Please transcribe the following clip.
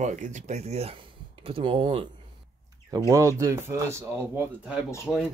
Right, get this back together. Put them all on it. So what I'll do first, I'll wipe the table clean.